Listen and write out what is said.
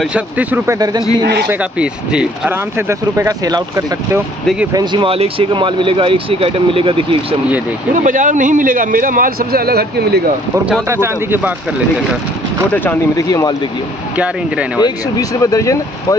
36 रुपए दर्जन, 3 रुपए का पीस जी। आराम से 10 रुपए का सेल आउट कर सकते हो। देखिए फैंसी माल, एक से एक माल मिलेगा, एक से एक आइटम मिलेगा। देखिए एक से ये देखिए, पूरे बाजार में नहीं मिलेगा, मेरा माल सबसे अलग हटके मिलेगा। और गोटा चांदी की बात कर लेते हैं सर। गोटा चांदी में देखिए माल, देखिए क्या रेंज रहने वाली है? 120 रुपये दर्जन। और